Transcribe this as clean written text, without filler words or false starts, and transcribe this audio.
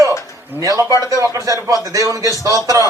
నిలబడితే ఒక్కటి సరిపోద్ది. దేవునికి స్తోత్రం.